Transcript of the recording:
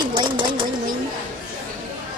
Bling, bling, bling, bling.